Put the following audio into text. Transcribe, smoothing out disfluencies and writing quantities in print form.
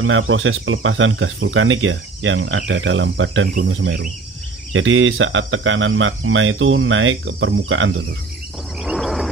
Karena proses pelepasan gas vulkanik ya yang ada dalam badan Gunung Semeru. Jadi saat tekanan magma itu naik ke permukaan, dulur.